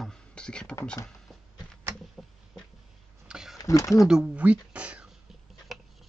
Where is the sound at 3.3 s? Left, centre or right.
Centre.